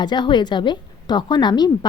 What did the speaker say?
ভাজা হয়ে যাবে তখন আমি।